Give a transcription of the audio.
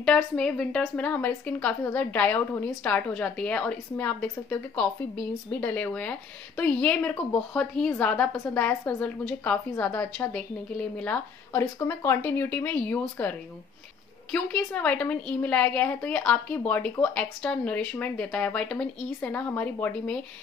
Winters में ना हमारी स्किन काफ़ी ज़्यादा ड्राई आउट होनी स्टार्ट हो जाती है और इसमें आप देख सकते हो कि कॉफ़ी बीन्स भी डले हुए हैं। तो ये मेरे को बहुत ही ज़्यादा पसंद आया, इसका रिजल्ट मुझे काफ़ी ज़्यादा अच्छा देखने के लिए मिला और इसको मैं कॉन्टिन्यूटी में यूज़ कर रही हूँ। क्योंकि इसमें विटामिन ई मिलाया गया है तो ये आपकी बॉडी को एक्स्ट्रा नरिशमेंट देता है। विटामिन ई से ना हमारी बॉडी में